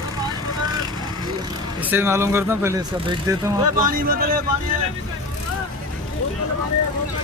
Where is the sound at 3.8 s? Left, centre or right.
Right.